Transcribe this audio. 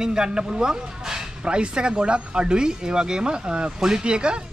ගන්න පුළුවන්. ප්‍රයිස් එක ගොඩක් අඩුයි. ඒ වගේම ක්වොලිටි එක.